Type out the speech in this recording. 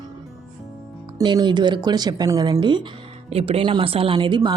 నేను ఇదివరకు కూడా చెప్పాను కదండి, ఎప్పుడైనా మసాలా అనేది బాగా